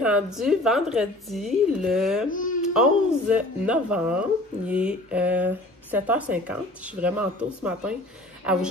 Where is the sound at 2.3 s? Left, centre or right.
Left.